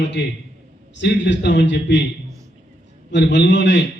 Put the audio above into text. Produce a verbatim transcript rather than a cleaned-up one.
వాళ్ళకి సీట్లు ఇస్తామని చెప్పి మరి మనలోనే.